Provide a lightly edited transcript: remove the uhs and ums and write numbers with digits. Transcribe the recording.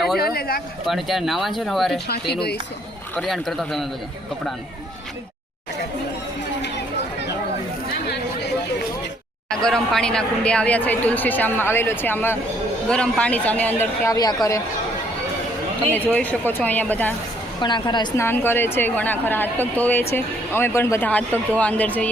પણ ત્યારે નાવાનું છે ને સવારે, તો એનું પ્રયાણ કરતા તમે બધા કપડાનું. આ ગરમ પાણીના કુંડે આવ્યા છે. તુલસી શ્યામમાં આવેલો છે. આમાં ગરમ પાણી જ આની અંદરથી આવ્યા કરે. તમે જોઈ શકો છો, અહીંયા બધા ઘણા ખરા સ્નાન કરે છે, ઘણા ખરા હાથ પગ ધોવે છે. અમે પણ બધા હાથ પગ ધોવા અંદર જઈએ.